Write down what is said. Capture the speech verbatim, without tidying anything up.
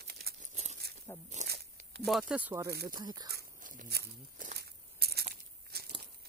Bate soarele, taică. Mm-hmm.